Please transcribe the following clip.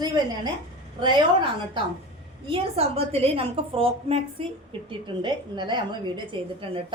തന്നെയാണ്, റയോൺ ആണ് കേട്ടോ. ഈ ഒരു സംഭവത്തിൽ നമുക്ക് ഫ്രോക്ക് മാക്സി കിട്ടിയിട്ടുണ്ട്. ഇന്നലെ നമ്മൾ വീഡിയോ ചെയ്തിട്ടുണ്ട് കേട്ടോ.